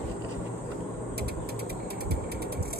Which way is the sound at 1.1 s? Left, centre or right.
Right.